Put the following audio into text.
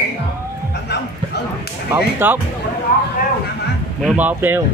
Bóng tốt. 11 đều.